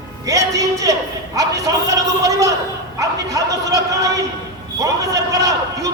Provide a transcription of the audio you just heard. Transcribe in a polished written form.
কে চিনছে? আপনি সংখ্যালঘু পরিবার, আপনি খাদ্য সুরক্ষা আইন কংগ্রেসের করা।